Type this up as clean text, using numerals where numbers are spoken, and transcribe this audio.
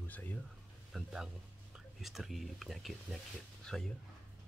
Saya tentang history penyakit-penyakit saya.